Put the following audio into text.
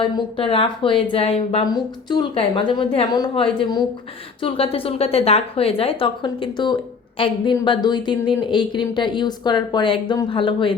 মুখটা রাফ হয়ে যায় বা মুখ চুলকায়, মাঝে মধ্যে এমন হয় যে মুখ চুলকাতে চুলকাতে দাগ হয়ে যায়, তখন কিন্তু একদিন বা 2-3 দিন এই ক্রিমটা ইউজ করার পরে একদম ভালো হয়ে।